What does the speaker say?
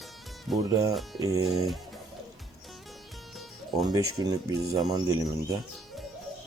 Burada 15 günlük bir zaman diliminde.